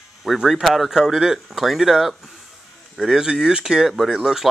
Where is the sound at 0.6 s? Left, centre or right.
Centre.